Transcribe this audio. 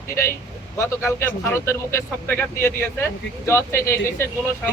গতকালকে ভারতের মুখে সব টাকা দিয়ে দিয়েছে যে হচ্ছে এই দেশে কোনো।